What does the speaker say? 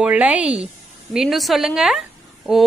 ஓலை. மீண்டும் சொல்லுங்க.